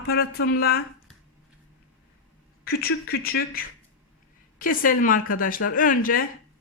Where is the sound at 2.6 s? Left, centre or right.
Left.